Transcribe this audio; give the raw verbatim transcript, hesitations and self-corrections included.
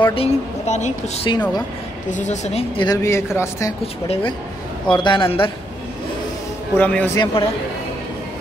Recording पता नहीं कुछ सीन होगा तो इस वजह से नहीं। इधर भी एक रास्ते हैं कुछ पड़े हुए और then अंदर पूरा म्यूज़ियम पड़ा है।